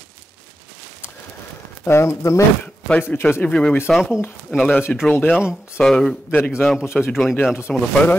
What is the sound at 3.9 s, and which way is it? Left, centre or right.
Speech, centre.